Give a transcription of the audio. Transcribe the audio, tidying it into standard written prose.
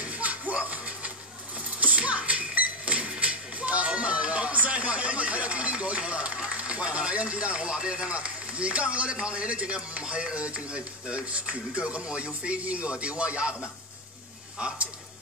哇！咁啊係啦，咁犀利。喂，咁啊睇得清清楚楚啦。喂，但係甄子丹，我話俾你聽啦，而家嗰啲拍戲咧，淨係唔係淨係拳腳咁，我要飛天嘅喎，吊威亞咁啊，嚇！